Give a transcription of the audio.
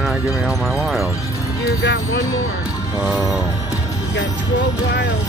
Not give me all my wilds. You got one more. Oh. You got 12 wilds.